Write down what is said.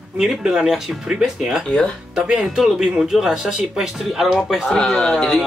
Mirip dengan yang si Freebase-nya. Iya. Tapi yang itu lebih muncul rasa si pastry, aroma pastry-nya. Jadi